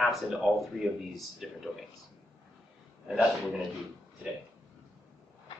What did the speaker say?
Into all three of these different domains. And that's what we're going to do today.